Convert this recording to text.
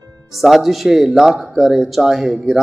साजिशें लाख करे चाहे गिरा।